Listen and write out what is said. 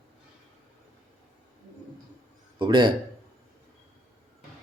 बबड्या.